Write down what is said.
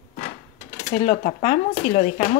Entonces lo tapamos y lo dejamos.